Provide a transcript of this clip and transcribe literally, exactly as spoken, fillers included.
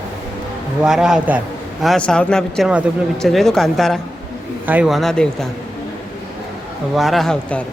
વારાહ અવતાર. આ સાઉથના પિક્ચરમાં હતું. પેલું પિક્ચર જોયું હતું કાંતારા? આ વાના દેવતા વારાહ અવતાર.